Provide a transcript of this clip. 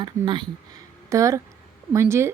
नाही. तर म्हणजे.